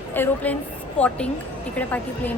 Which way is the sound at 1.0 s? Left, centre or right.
Centre.